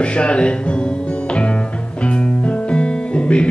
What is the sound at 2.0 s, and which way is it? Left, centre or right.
Music, left.